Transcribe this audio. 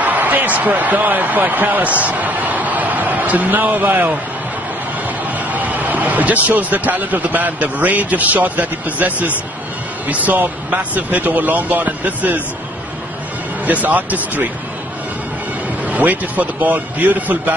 Desperate dive by Kallis to no avail. It just shows the talent of the man, the range of shots that he possesses. We saw a massive hit over long on, and this is just artistry. Waited for the ball, beautiful bat.